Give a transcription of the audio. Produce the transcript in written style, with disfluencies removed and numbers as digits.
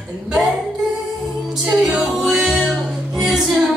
And bending to your will isn't.